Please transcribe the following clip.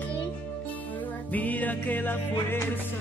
Mira que la fuerza.